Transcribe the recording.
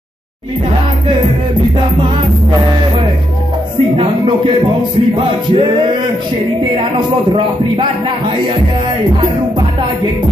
Mi ta master. Si nan no ke bounce riba dje. Shelitera nos lo drop riba nan. Ay, ay, ay. Aruba ta yen.